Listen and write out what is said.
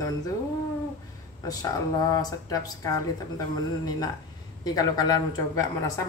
Tuh, Masya Allah, sedap sekali teman-teman. Ini nak, ini kalau kalian mau coba merasa.